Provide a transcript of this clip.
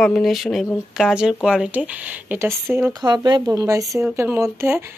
Combination এবং কাজের quality. এটা সিল্ক হবে, বোম্বাই সিল্কের মধ্যে।